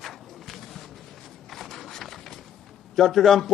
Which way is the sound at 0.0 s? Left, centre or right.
Centre.